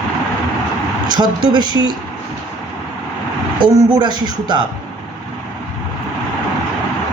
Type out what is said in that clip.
ছদ্মবেশী অম্বুরাশি সুতাপ।